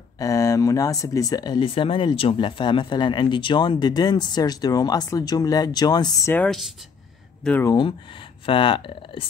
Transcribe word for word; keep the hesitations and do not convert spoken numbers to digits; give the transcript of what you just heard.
آه، مناسب لزمن الجملة. فمثلا عندي John didn't search the room، أصل الجملة John searched the room. ف.